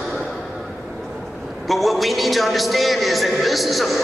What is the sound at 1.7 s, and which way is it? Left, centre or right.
A man's voice, centre.